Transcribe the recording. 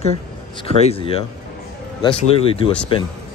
It's crazy, yo. Let's literally do a spin.